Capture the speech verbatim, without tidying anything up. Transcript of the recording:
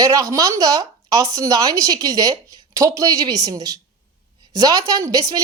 Ve Rahman da aslında aynı şekilde toplayıcı bir isimdir. Zaten Besmele